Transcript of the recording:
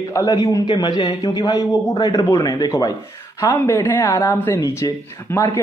अलग ही उनके मजे हैं, क्योंकि भाई वो गुड राइडर बोल रहे हैं। देखो भाई हम बैठे हैं आराम से नीचे, मार्केट।